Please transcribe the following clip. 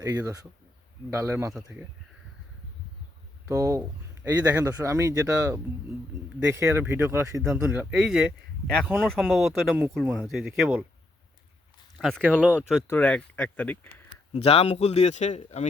এই যে দর্শক, ডালের মাথা থেকে। তো এই যে দেখেন দর্শক, আমি যেটা দেখে আর ভিডিও করার সিদ্ধান্ত নিলাম, এই যে এখনও সম্ভবত এটা মুকুল মনে হচ্ছে। এই যে কেবল আজকে হলো চৈত্রের 1 তারিখ, যা মুকুল দিয়েছে আমি।